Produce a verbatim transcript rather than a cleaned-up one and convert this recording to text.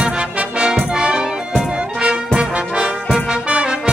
(no speech)